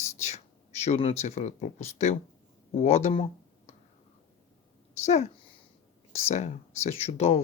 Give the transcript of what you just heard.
Ще одну цифру пропустив. Вводимо. Все. Все чудово.